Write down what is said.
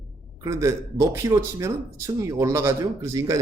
그런데 높이로 치면은 층이 올라가죠. 그래서 인간이